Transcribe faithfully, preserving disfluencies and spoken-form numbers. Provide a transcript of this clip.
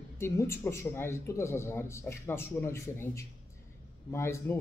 Tem muitos profissionais em todas as áreas, acho que na sua não é diferente, mas